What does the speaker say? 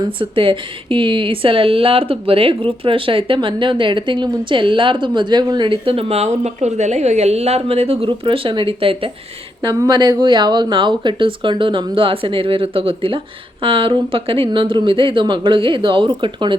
ಅನಿಸುತ್ತೆ. ಈ ಈ ಸಲ ಎಲ್ಲಾರ್ದು ಬರೇ ಗೃಹಪ್ರವೇಶ ಐತೆ. ಮೊನ್ನೆ ಒಂದು 2 ತಿಂಗಳು ಮುಂಚೆ ಎಲ್ಲಾರ್ದು ಮದುವೆಗಳು ನಡೀತು, ನಮ್ಮ ಮಾವನ ಮಕ್ಳವ್ರದ್ದೆಲ್ಲ. ಇವಾಗ ಎಲ್ಲರ ಮನೆದು ಗೃಹಪ್ರವೇಶ ನಡೀತೈತೆ. ನಮ್ಮ ಮನೆಗೂ ಯಾವಾಗ ನಾವು ಕಟ್ಟಿಸ್ಕೊಂಡು ನಮ್ಮದು ಆಸೆ ನೆರವೇರುತ್ತೋ ಗೊತ್ತಿಲ್ಲ. ಆ ರೂಮ್ ಪಕ್ಕನೇ ಇನ್ನೊಂದು ರೂಮ್ ಇದೆ, ಇದು ಮಗಳಿಗೆ, ಇದು ಅವರು ಕಟ್ಕೊಂಡಿದ್ದು.